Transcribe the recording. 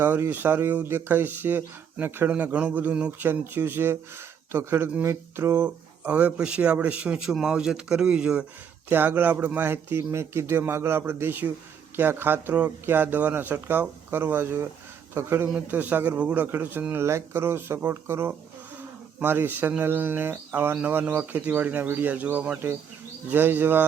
ગાવરિયું સારું એવું દેખાય છે અને ખેડૂતને ઘણું બધું નુકસાન થયું છે. તો ખેડૂત મિત્રો, હવે પછી આપણે શું શું માવજત કરવી જોઈએ તે આગળ આપણે માહિતી મેં કીધું એમ આગળ આપણે દઈશું, ક્યાં ખાતરો, ક્યાં દવાનો છંટકાવ કરવા જોઈએ. તો ખેડૂત મિત્રો, સાગર ભગુડા ખેડૂત ચેનલને લાઈક કરો, સપોર્ટ કરો મારી ચેનલને આવા નવા નવા ખેતીવાડીના વિડીયા જોવા માટે. જય જવાન.